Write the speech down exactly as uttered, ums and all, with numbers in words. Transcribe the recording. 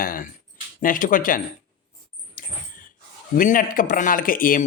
Next question, విన్నట్క ప్రణాళిక ఏమిటి?